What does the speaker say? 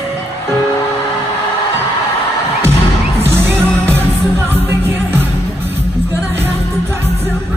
He's gonna have to try to.